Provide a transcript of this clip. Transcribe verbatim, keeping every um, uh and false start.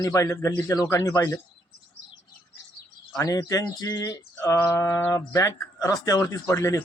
पाहिलेत, गल्लीतल्या लोकांनी पाहिलेत आणि त्यांची बॅग रस्त्यावरतीच पडलेली.